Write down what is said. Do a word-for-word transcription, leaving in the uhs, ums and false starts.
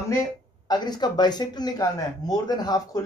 हमने अगर इसका बाइसेक्टर निकालना है, more than half खोल।